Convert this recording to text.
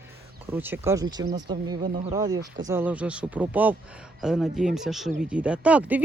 Коротше кажучи, в нас там і виноград, я ж казала вже, що пропав, але надіємося, що відійде. Так, дивіться.